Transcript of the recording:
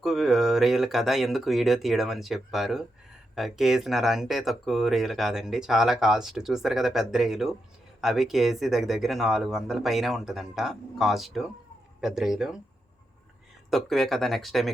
రొయ్యలు కదా, ఎందుకు వీడియో తీయడం అని చెప్పారు. కేజీన్నర అంటే తక్కువ రొయ్యలు కాదండి, చాలా కాస్ట్. చూసారు కదా పెద్ద రొయ్యలు, అవి కేజీ దగ్గర దగ్గర 400 పైన ఉంటుందంట కాస్ట్ పెద్ద రొయ్యలు. తక్కువే కదా, నెక్స్ట్ టైం.